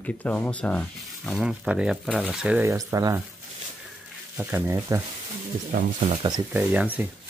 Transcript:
Aquí vámonos para allá, para la sede, ya está la camioneta. Estamos en la casita de Yancy.